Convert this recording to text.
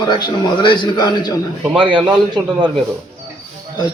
రక్షణ మొదలేసిన కాడ నుంచి ఉన్నాను. సుమారు ఎన్నాళ్ళ నుంచి ఉంటున్నారు మీరు?